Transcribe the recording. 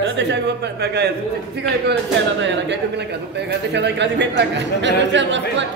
Eu deixar que eu vou pegar ela. Fica aí que eu vou deixar ela, que aí dormir na casa. Vou pegar, deixar ela em casa e vem pra cá. O celular ficou aqui.